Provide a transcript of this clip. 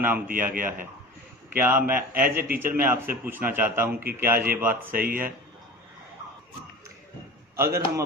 नाम दिया गया है। क्या मैं as a teacher मैं आपसे पूछना चाहता हूं कि क्या ये बात सही है? अगर हम